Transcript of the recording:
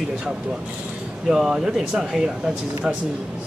的差不多，有点像黑了，但其实它是。